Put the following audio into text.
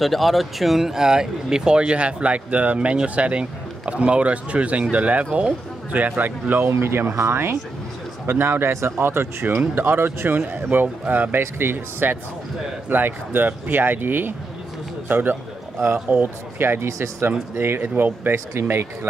So the Autotune, before you have like the menu setting of the motors choosing the level. So you have like low, medium, high. But now there's an Autotune. The Autotune will basically set like the PID. So the old PID system, it will basically make